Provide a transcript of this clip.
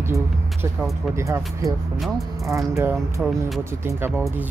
Check out what they have here for now, and tell me what you think about this.